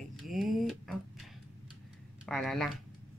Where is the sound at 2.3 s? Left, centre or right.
Centre.